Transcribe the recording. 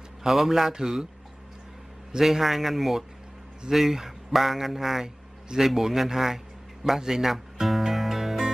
Hợp âm la thứ, dây 2 ngăn 1, dây 3 ngăn 2, dây 4 ngăn 2, bát dây 5.